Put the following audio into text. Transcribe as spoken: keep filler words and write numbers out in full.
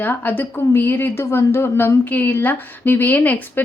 ಅದಕ್ಕೂ ಮೀರಿದ್ದು ಒಂದು ನಂಬಿಕೆ ಇಲ್ಲ. ನೀವೇನು ಎಕ್ಸ್ಪೆಕ್ಟ್.